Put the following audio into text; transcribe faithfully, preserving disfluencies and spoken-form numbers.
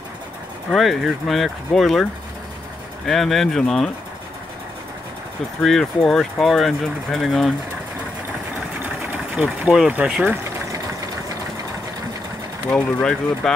All right, here's my next boiler and engine on it. It's a three to four horsepower engine depending on the boiler pressure. Welded right to the back.